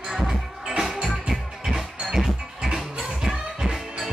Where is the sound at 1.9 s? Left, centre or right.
Centre.